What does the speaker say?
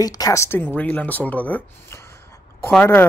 Bait casting ரீல்னு சொல்கிறது. Quite a